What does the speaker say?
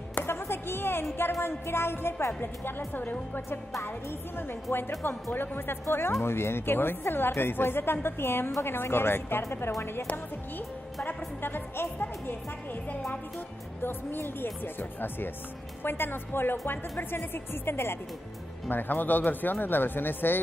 Estamos aquí en Car One Chrysler para platicarles sobre un coche padrísimo y me encuentro con Polo. ¿Cómo estás, Polo? Muy bien, ¿y tú, Qué gusto saludarte después de tanto tiempo que no venía a visitarte, pero bueno, ya estamos aquí para presentarles esta belleza que es el Latitude 2018. Así es. Cuéntanos, Polo, ¿cuántas versiones existen de Latitude? Manejamos dos versiones, la versión SE.